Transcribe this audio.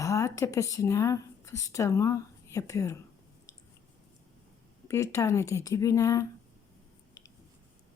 Daha tepesine fıstığımı yapıyorum. Bir tane de dibine.